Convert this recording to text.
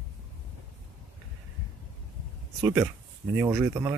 Супер, мне уже это нравится.